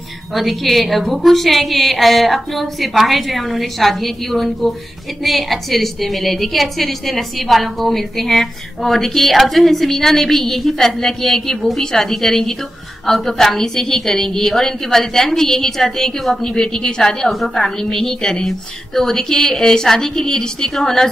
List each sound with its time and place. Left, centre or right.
0.3 s a woman's voice: centre